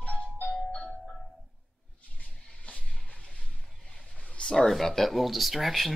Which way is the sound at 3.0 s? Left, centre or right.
Left.